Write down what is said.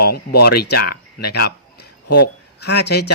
บริจาคนะครับ 6. ค่าใช้จ่าย